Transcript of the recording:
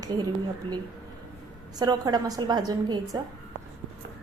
हिरवी आपली सर्व खडा मसाला भाजून घ्यायचं.